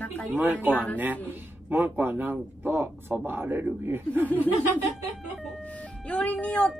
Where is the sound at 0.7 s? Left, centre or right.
Left.